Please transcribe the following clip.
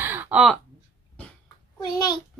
O. Kulnai.